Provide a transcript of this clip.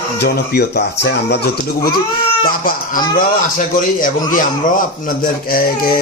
জনপ্রিয়তা আছে, আমরা যতটুকু বুঝি। তো আপা, আমরাও আশা করি এবং কি আমরাও আপনাদের।